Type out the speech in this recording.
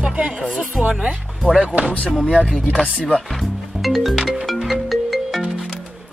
Susu ono, eh? Olabika otuuse mu myaka egitasiba.